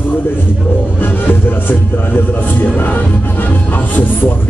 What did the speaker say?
De México, desde las entrañas de la sierra, hace su.